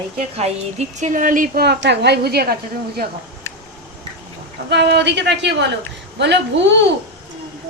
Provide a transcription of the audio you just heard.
ভাইকে খাইয়ে দিচ্ছে ললিপপ। থাক ভাই ভুজিয়া খাচ্ছে, তুমি ভুজিয়া খাও। বাবা ওদিকে তাকিয়ে বলো, বলো ভু।